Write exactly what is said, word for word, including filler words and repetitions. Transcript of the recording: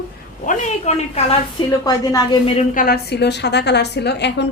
অনেক অনেক কালার ছিল, কয়দিন আগে মেরুন কালার ছিল, সাদা কালার ছিল, এখন।